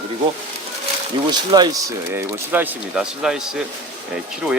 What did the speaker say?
그리고 이거 슬라이스, 예, 이거 슬라이스입니다. 슬라이스, 예, 키로에.